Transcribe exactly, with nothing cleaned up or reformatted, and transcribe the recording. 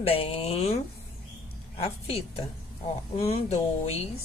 Bem a fita, ó, um, dois.